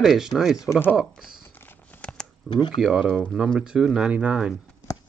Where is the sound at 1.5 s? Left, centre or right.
Left.